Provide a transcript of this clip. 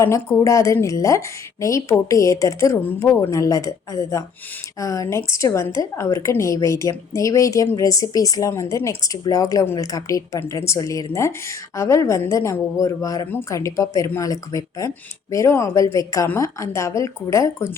பண்ணக்கூடாதுன்னு இல்லை, நெய் போட்டு ஏற்றுறது ரொம்ப நல்லது. அதுதான். நெக்ஸ்ட்டு வந்து அவருக்கு நெய்வேத்தியம். நெய்வேத்தியம் ரெசிபீஸ்லாம் வந்து நெக்ஸ்ட் ப்ளாகில் உங்களுக்கு அப்டேட் பண்ணுறேன்னு சொல்லியிருந்தேன். அவல் வந்து நான் ஒவ்வொரு வாரமும் கண்டிப்பாக பெருமாளுக்கு வைப்பேன். வெறும் அவல் வைக்காமல் அந்த அவல் கூட கொஞ்சம்.